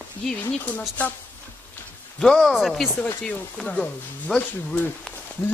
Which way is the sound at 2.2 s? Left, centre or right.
Centre.